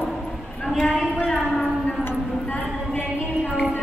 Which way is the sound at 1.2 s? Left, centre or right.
Centre.